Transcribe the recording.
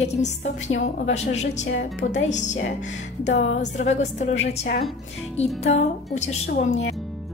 W jakimś stopniu wasze życie, podejście do zdrowego stylu życia i to ucieszyło mnie.